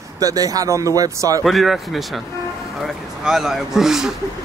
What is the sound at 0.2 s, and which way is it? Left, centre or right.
Speech, right.